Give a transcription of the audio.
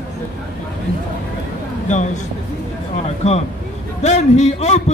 No, all right, come. Then he opened.